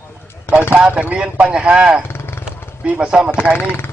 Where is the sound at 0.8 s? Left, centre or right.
Centre.